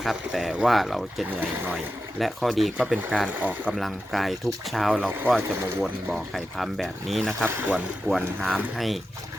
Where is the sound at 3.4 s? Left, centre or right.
Right.